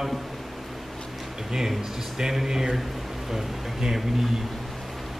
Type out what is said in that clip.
Again, it's just standing there, but again, we need.